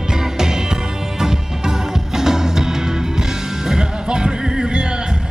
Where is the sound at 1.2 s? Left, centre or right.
Centre.